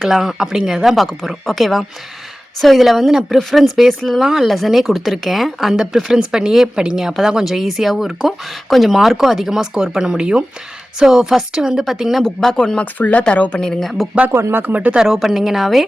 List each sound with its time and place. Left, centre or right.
0.1 s speech: centre
12.2 s speech: centre
12.8 s a woman's voice: left
13.6 s speech: centre
14.3 s speech: right
14.7 s speech: right
14.9 s speech: centre